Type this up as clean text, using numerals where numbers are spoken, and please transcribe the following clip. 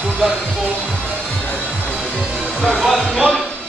Back and forth. Go, guys, come on.